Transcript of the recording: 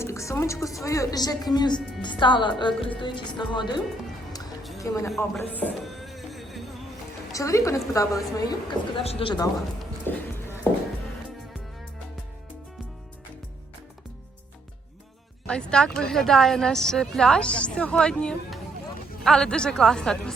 Сумочку свою Jacquemus дістала, користуючись нагодою. Такий у мене образ. Чоловіку не сподобалась моя юбка, сказав, що дуже довга. Ось так виглядає наш пляж сьогодні. Але дуже класна атмосфера.